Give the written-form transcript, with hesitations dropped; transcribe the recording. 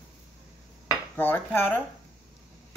Garlic powder.